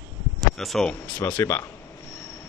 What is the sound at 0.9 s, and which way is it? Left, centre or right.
Speech, centre.